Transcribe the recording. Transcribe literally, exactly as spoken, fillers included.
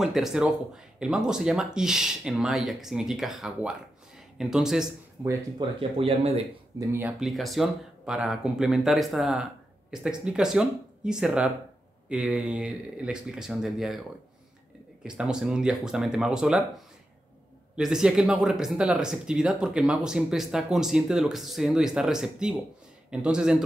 El tercer ojo. El mago se llama Ish en maya, que significa jaguar. Entonces voy aquí por aquí a apoyarme de, de mi aplicación para complementar esta, esta explicación y cerrar eh, la explicación del día de hoy, que estamos en un día justamente mago solar. Les decía que el mago representa la receptividad porque el mago siempre está consciente de lo que está sucediendo y está receptivo. Entonces dentro